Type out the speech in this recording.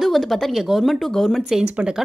அது வந்து பார்த்தா நீங்கள் government to government change பண்ணுறதுக்கான.